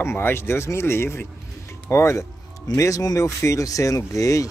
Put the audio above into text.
Jamais, Deus me livre. Olha, mesmo meu filho sendo gay,